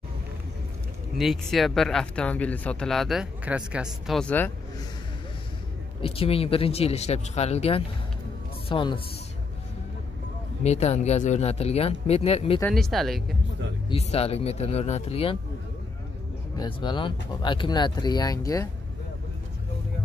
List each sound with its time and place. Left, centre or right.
1.1 s speech: centre
6.0 s speech: left
10.6 s speech: left
12.5 s speech: centre
13.8 s speech: left
16.5 s speech: centre